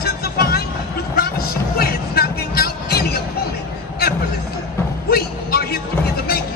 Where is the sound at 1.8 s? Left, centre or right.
Left.